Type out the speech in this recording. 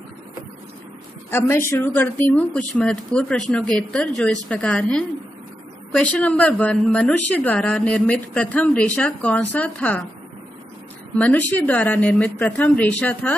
अब मैं शुरू करती हूँ कुछ महत्वपूर्ण प्रश्नों के उत्तर जो इस प्रकार हैं। क्वेश्चन नंबर 1, मनुष्य द्वारा निर्मित प्रथम रेशा कौन सा था? मनुष्य द्वारा निर्मित प्रथम रेशा था।